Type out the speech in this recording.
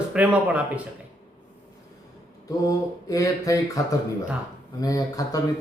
સ્પ્રેમાં પણ આપી શકાય. તો એ થઈ ખાતરની વાત. હા. અને ખાતરની.